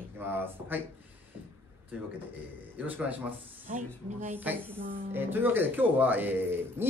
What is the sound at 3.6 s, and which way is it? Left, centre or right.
Speech, right.